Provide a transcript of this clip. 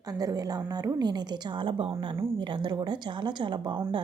అందరూ ఎలా ఉన్నారు? నేనైతే చాలా బాగున్నాను. మీరందరూ కూడా చాలా చాలా బాగుండాలి.